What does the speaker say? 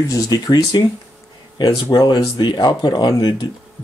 Is decreasing, as well as the output on the